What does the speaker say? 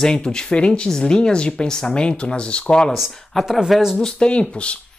Diferentes linhas de pensamento nas escolas através dos tempos.